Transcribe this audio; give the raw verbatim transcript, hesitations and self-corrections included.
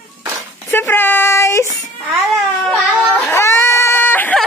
Surprise! Halo. Ah!